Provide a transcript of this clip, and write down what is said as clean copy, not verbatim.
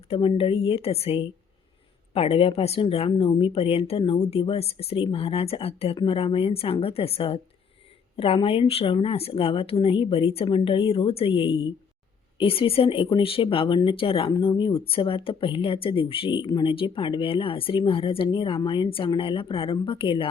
भक्तमंडळी येत असे. पाडव्यापासून रामनवमीपर्यंत 9 दिवस श्री महाराज अध्यात्मरामायण सांगत असत. रामायण श्रवणास गावातूनही बरीच मंडळी रोज येई. इसवी सन 1952च्या रामनवमी उत्सवात पहिल्याच दिवशी म्हणजे पाडव्याला श्री महाराजांनी रामायण सांगण्याला प्रारंभ केला.